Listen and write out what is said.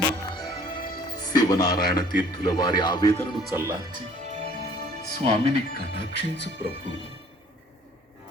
శివనారాయణ తీర్థుల వారి ఆవేదనను చల్లార్చి స్వామిని కటాక్షించు ప్రభు.